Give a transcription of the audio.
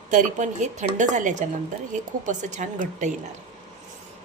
तरी पण हे थंड झाल्याच्या नंतर हे खूप असं छान घट्ट येणार.